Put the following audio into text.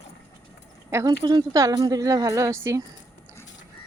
এখন পর্যন্ত তো আলহামদুলিল্লাহ ভালো আছি।